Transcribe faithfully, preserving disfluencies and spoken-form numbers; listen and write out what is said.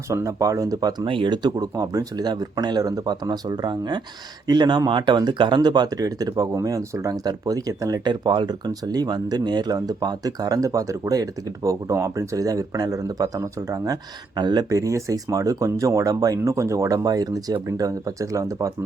சொன்ன பால் வந்து பார்த்தோம்னா எடுத்து கொடுக்கும் அப்படின்னு சொல்லி தான் விற்பனையாளர் வந்து பார்த்தோம்னா சொல்கிறாங்க. இல்லைனா மாட்டை வந்து கறந்து பார்த்துட்டு எடுத்துகிட்டு போகவுமே வந்து சொல்கிறாங்க. தற்போதைக்கு எத்தனை லிட்டர் பால் இருக்குன்னு சொல்லி வந்து நேரில் வந்து பார்த்து கறந்து பார்த்துட்டு கூட எடுத்துக்கிட்டு போகட்டும் அப்படின்னு சொல்லி தான் விற்பனையாளர் வந்து பார்த்தோம்னா சொல்கிறாங்க. நல்ல பெரிய சைஸ் மாடு, கொஞ்சம் உடம்பா இன்னும் கொஞ்சம் உடம்பா இருந்துச்சு அப்படின்ற வந்து பட்சத்தில் வந்து பார்த்தோம்னா.